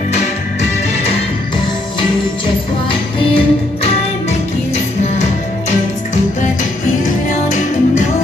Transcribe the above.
You just walk in, I make you smile. It's cool, but you don't even know.